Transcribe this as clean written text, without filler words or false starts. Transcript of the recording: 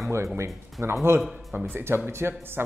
10 của mình nó nóng hơn và mình sẽ chấm cái chiếc.